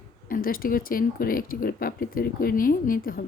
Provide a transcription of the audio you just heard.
10টি করে চেন করে একটি করে পাপড়ি তৈরি করে নিয়ে নিতে হবে।